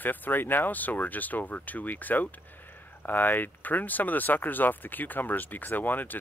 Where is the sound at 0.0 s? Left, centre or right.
Left.